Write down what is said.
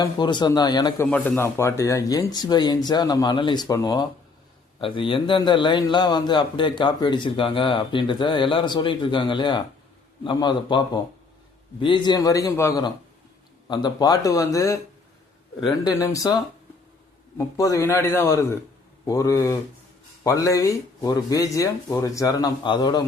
புருஷன்தான் எனக்கு மட்டும்தான் பாட்டு ஏன் இன்ச் பை இன்ச்சாக நம்ம அனலைஸ் பண்ணுவோம். அது எந்தெந்த லைன்லாம் வந்து அப்படியே காப்பி அடிச்சிருக்காங்க அப்படின்றத எல்லாரும் சொல்லிட்டு இருக்காங்க இல்லையா, நம்ம அதை பார்ப்போம். பிஜிஎம் வரைக்கும் பார்க்குறோம். அந்த பாட்டு வந்து 2 நிமிஷம் 30 வினாடி தான் வருது. ஒரு பல்லவி, ஒரு பிஜிஎம், ஒரு சரணம், அதோட.